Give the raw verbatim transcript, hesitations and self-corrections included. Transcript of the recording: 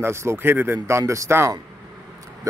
That's located in Dundas Town.